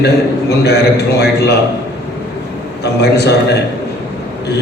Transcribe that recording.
മുൻ ഡയറക്ടറുമായിട്ടുള്ള തമ്പാൻ സാറിനെ ഈ